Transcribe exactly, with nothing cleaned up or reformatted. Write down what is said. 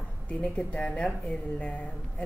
Tiene que tener el, el